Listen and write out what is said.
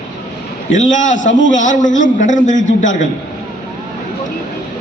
எல்லா சமூக ஆர்வலர்களும் கண்டனம் தெரிவித்து விட்டார்கள்.